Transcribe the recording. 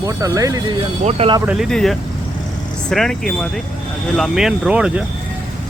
Bottle લઈ લીધી છે અને બોટલ આપણે લીધી છે શ્રેણકીમાંથી. આ પેલા મેન રોડ છે.